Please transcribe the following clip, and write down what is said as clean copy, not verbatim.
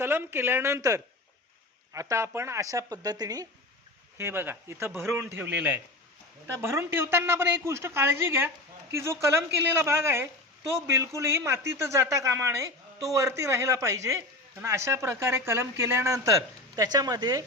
कलम केल्यानंतर आता आपण अशा पद्धतीने हे बघा इथं भरून ठेवलेलं आहे. तर भरून ठेवताना पण एक गोष्ट काळजी घ्या की जो कलम केलेला भाग आहे तो बिलकुलही मातीत जाता कामा नये, तो वरती राहिला पाहिजे. आणि अशा प्रकारे कलम केल्यानंतर त्याच्यामध्ये.